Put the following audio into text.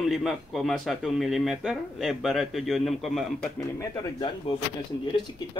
5,1 mm, lebarnya 76,4 mm, dan bobotnya sendiri sekitar